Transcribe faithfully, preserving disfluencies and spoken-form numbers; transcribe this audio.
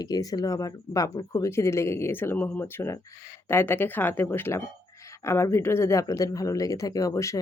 গিয়েছিল, আমার বাবুর খুবই খিদে লেগে গিয়েছিল মোহাম্মদ সোনার, তাই তাকে খাওয়াতে বসলাম। আমার ভিডিও যদি আপনাদের ভালো লেগে থাকে অবশ্যই।